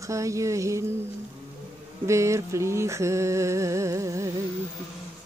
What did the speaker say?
Ga je heen weer vliegen.